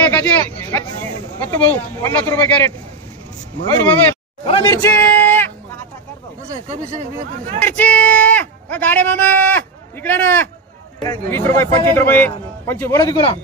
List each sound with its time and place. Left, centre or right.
0.0 s speech: centre
4.5 s speech: left
4.8 s a sound: centre
7.6 s speech: centre